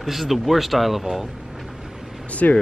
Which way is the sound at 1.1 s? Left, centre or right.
Centre.